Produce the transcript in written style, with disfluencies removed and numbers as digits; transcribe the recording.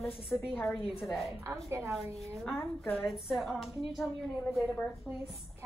Mississippi. How are you today? I'm good. How are you? I'm good. So, can you tell me your name and date of birth, please?